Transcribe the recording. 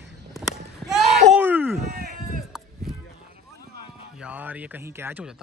यार ये कहीं कैच हो जाता।